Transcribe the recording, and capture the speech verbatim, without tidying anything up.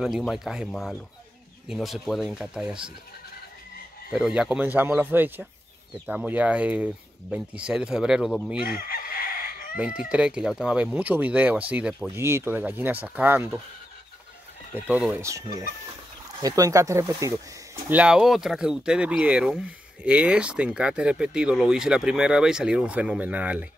De un marcaje malo y no se puede encatar así. Pero ya comenzamos la fecha, que estamos ya el veintiséis de febrero dos mil veintitrés, que ya ustedes van a ver muchos videos así de pollitos, de gallinas sacando, de todo eso. Miren, esto es encate repetido. La otra que ustedes vieron, este encate repetido lo hice la primera vez y salieron fenomenales.